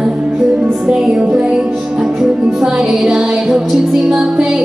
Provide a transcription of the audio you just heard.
I couldn't stay away, I couldn't fight it, I hoped you'd see my face.